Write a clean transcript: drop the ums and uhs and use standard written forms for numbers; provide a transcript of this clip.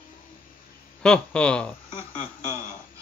Ha ha.